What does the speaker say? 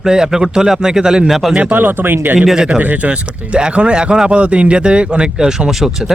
Apply করতে হলে আপনাকে তাহলে নেপাল যেতে হবে। নেপাল অথবা ইন্ডিয়া, ইন্ডিয়া যেতে হবে। দেশে চয়েস করতে হবে। তো এখন আপাতত ইন্ডিয়াতে অনেক সমস্যা হচ্ছে, তাই?